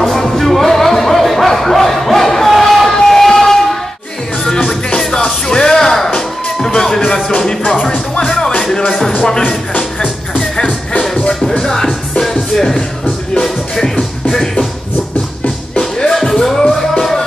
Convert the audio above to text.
Yeah. Nouvelle génération hip-hop. Génération 3000. Yeah. Hey, hey. Yeah.